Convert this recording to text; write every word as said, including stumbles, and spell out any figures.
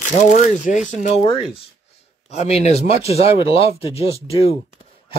No worries, Jason, no worries. I mean, as much as I would love to just do